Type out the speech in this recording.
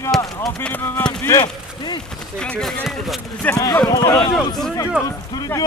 Aferin Ömer. Bir. Turuncu. Turuncu.